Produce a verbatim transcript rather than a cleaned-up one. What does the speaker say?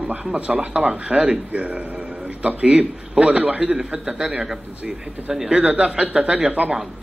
محمد صلاح طبعا خارج آه، التقييم، هو ده الوحيد اللي في حتة تانية يا كابتن سيف. حتة ثانية. كده ده في حتة تانية طبعا.